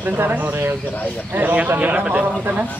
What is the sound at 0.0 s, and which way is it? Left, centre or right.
Speech, right.